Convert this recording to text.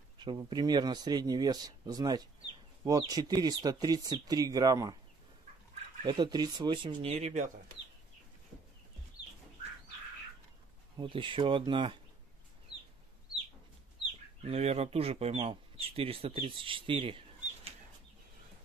Чтобы примерно средний вес знать. Вот 433 грамма. Это 38 дней, ребята. Вот еще одна. Наверное, ту же поймал. 434.